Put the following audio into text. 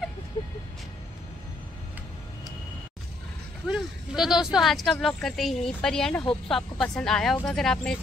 तो दोस्तों आज का व्लॉग करते हैं यहीं पर ही and. Hope so आपको पसंद आया होगा। अगर आप मेरे